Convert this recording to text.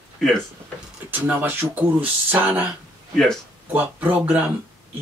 Yes. Tunawashukuru sana. Yes. Kwa program.